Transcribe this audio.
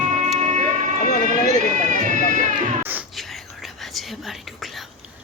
11:30 বাজে, বাড়ি ঢুকলাম।